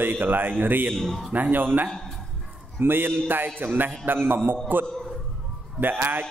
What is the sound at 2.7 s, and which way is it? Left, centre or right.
A man's voice, right.